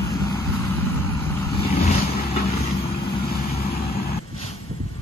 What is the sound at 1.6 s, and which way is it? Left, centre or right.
Vehicle, left.